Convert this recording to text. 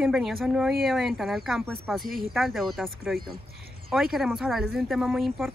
Bienvenidos a un nuevo video de Ventana al Campo, espacio digital de Botas Croyto. Hoy queremos hablarles de un tema muy importante.